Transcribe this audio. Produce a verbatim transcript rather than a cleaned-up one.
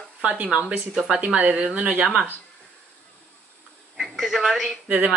Fátima, un besito. Fátima, ¿desde dónde nos llamas? Desde Madrid. Desde Madrid.